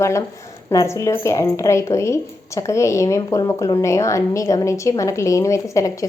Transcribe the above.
వాళ్ళం నర్సరీలోకి ఎంటర్ అయిపోయి చక్కగా ఏమేమి పూల మొక్కలు ఉన్నాయో అన్నీ గమనించి మనకు లేనివైతే సెలెక్ట్.